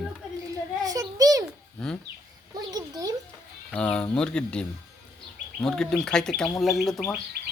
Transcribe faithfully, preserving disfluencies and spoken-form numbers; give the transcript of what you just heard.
সে ডিম। হুম। মুরগির ডিম। হ্যাঁ, মুরগির ডিম। মুরগির ডিম খাইতে কেমন লাগলো তোমার?